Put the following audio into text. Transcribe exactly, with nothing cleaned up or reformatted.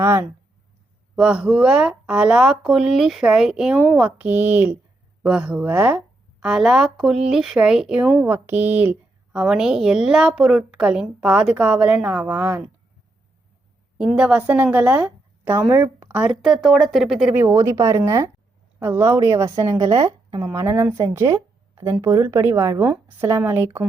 வஹுவ அலா குல்லி ஷைஇன் வக்கீல். வஹுவ அலா குல்லி ஷைஇன் வக்கீல். அவனே எல்லா பொருட்களின் பாதுகாவலன் ஆவான். இந்த வசனங்களை தமிழ் அர்த்தத்தோட திருப்பி திருப்பி ஓதி பாருங்க. அல்லாஹ்வுடைய வசனங்களை நம்ம மனனம் செஞ்சு அதன் பொருள்படி வாழ்வோம். அஸ்ஸலாமு அலைக்கும்.